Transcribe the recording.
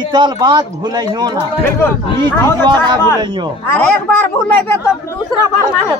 बीतल बात भूलइयो ना। बिल्कुल। ई चीजवा ना भूलइयो। और एक बार भूलेबे तो दूसरा बार ना।